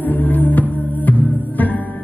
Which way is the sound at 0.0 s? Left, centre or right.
Left.